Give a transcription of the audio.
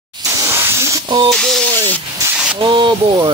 Oh boy. Oh boy.